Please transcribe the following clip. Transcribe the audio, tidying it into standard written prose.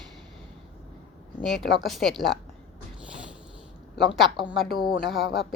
นี่เราก็เสร็จละ ลองกลับออกมาดูนะคะว่า